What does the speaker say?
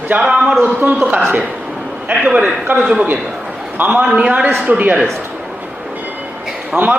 যারা আমার অত্যন্ত কাছে, একেবারে কারো যুবক, আমার nearest two dearest, আমার।